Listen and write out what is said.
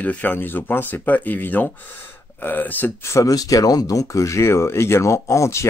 De faire une mise au point, c'est pas évident. Cette fameuse calandre, donc j'ai également entièrement.